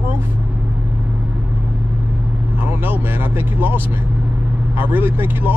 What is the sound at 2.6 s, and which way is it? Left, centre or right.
Speech, right.